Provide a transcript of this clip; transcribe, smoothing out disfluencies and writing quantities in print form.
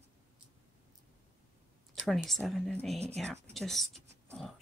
27 and 8. Yeah, we just, oh,